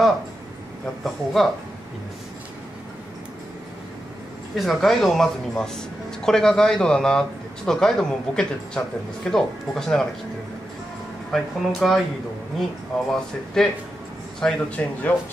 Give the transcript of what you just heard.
やった方がいいです。ですがガイドをまず見ます。これがガイドだなって、ちょっとガイドもボケてちゃってるんですけど、ぼかしながら切ってるんで、はい、このガイドに合わせてサイドチェンジを。